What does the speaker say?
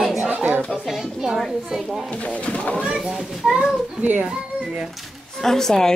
Therapist. Okay. No, I just said that. Yeah. I'm sorry.